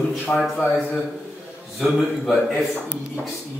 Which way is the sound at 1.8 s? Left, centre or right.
Centre.